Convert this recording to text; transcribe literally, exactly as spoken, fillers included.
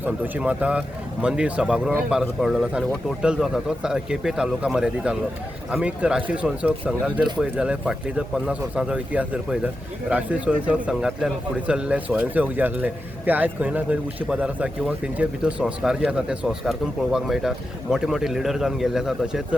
संतोषी माता मंदीर सभागृहाक पार पडलेलो आसा आनी हो टोटल जो आसा तो ता- केपें तालुका मर्यादीत आहलो. आमी एक राष्ट्रीय स्वयंसेवक संघाक जर पळयत जाल्यार फाटली जर पन्नास वर्सांचो इतिहास जर पळयत जाल्यार राष्ट्रीय स्वयंसेवक संघांतल्यान फुडें सरले स्वयंसेवक जे आसले ते आयज खंय ना खंय उच्च पदार आसा किंवा तेंचे भितर संस्कार जे आसा ते संस्कार तुमकां पळोवपाक मेळटा. मोठे मोठे लिडर जावन गेल्ले आसा. तशेंच.